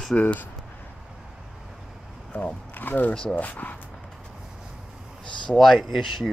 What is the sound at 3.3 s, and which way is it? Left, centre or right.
Speech, left.